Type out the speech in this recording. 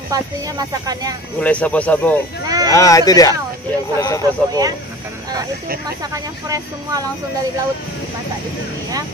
Pastinya masakannya gulai sabo-sabo. Nah, itu dia. Ya, gulai sabo-sabo. Ya. Itu masakannya fresh semua langsung dari laut dimasak di sini ya.